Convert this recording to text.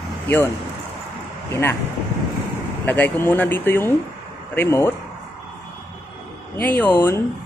Yun. Okay na. Lagay ko muna dito yung remote. Ngayon,